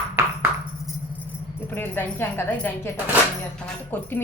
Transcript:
ఇప్పుడు ఇది దంచాం కదా, దంచేటప్పుడు ఏం చేస్తామంటే కొత్తిమీర.